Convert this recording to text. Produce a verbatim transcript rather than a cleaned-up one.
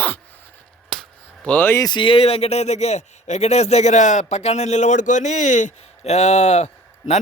పోయి సిఐ వెంకటేష్ దగ్గర వెంకటేష్ దగ్గర పక్కన నిలబడుకొని. నన్ను.